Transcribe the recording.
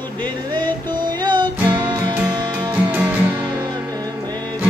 दिल तू यो जान मेरी।